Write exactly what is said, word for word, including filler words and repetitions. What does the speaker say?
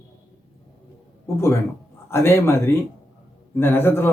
உப்பு வேணும். அதே மாதிரி இந்த நட்சத்திரம்.